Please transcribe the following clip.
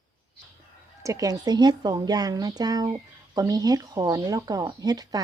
จะแก๋งใส่เห็ดสองอย่างนะเจ้า ก็มีเห็ดขอนแล้วก็เห็ดฟ